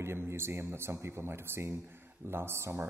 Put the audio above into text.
Museum that some people might have seen last summer.